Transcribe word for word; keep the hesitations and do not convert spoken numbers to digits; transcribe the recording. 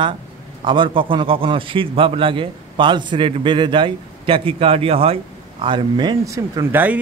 আবার কখনো কখনো শীতভাব লাগে, পালস রেট বেড়ে যায়, ট্যাকিকার্ডিয়া হয়। আর main symptom diarrhoea.